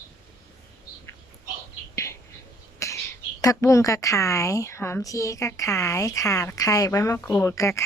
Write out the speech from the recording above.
ผักบุ้งก็ขาย หอมชีก็ขาย ข่าตะไคร้ใบมะกรูดก็